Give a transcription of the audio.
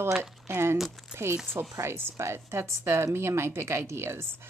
it and paid full price, but that's the Me and My Big Ideas.